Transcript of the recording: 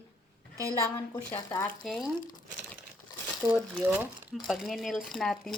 Kailangan ko siya sa aking studio. Pag ninails natin.